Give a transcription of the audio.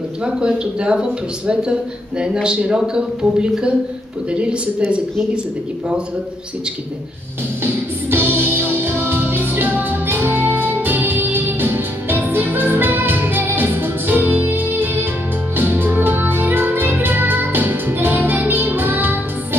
Това, което дава просвета на една широка публика, подарили са тези книги, за да ги ползват всичките. С думи от обич родени, песен в мене звучи. Мой роден град, древен и млад.